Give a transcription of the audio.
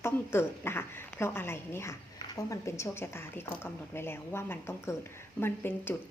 ต้องเกิดนะคะ เพราะอะไรนี่ค่ะ เพราะมันเป็นโชคชะตาที่เขากำหนดไว้แล้วว่ามันต้องเกิด มันเป็นจุด